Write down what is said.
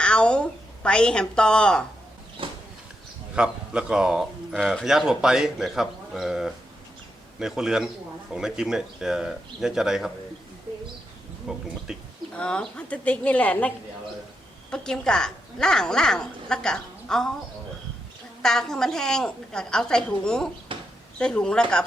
เอาไปแหมต่อ ครับ แล้วก็ขยะทั่วไปนะครับ ในครัวเรือนของนายกิมเนี่ยจะเนี่ยจะใดครับ พวกถุงพลาสติก อ๋อพลาสติกนี่แหละนะ ป้ากิมกะล้างล้างแล้วก็เอา ตากให้มันแห้งก็เอาใส่ถุง ใส่ถุงแล้วก็